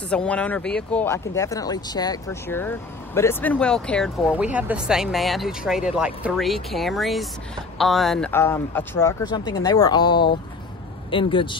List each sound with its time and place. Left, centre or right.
0.1 s speech: centre